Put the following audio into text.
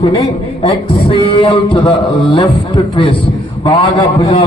Exhale to the left twist. బాగా భుజాలు.